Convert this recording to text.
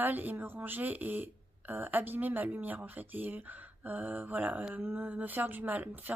Et me ronger et abîmer ma lumière en fait et voilà, me faire du mal, me faire.